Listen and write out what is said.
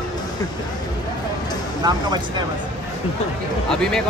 नाम का बचता है बस. अभी मैं.